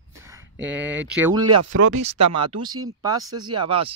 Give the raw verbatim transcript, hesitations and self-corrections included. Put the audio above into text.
Ε, και όλοι οι ανθρώποι σταματούσαν πας στις διαβάσεις.